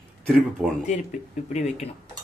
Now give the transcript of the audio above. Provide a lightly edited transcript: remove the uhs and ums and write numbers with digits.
திருப்பி போடணும். திருப்பி இப்படி வைக்கணும்.